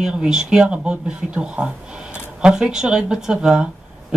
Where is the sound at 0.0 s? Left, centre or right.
Centre.